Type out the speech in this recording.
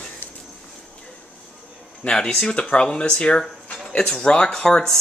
Now, do you see what the problem is here? It's rock hard.